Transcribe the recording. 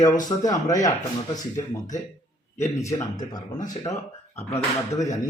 এই অবস্থাতে আমরা এই 8টা 9টা সিটের মধ্যে এর নিচে নামতে পারবো না, সেটাও আপনাদের মাধ্যমে জানিয়ে।